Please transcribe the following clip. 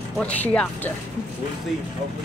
What's she after? We'll see. Hopefully.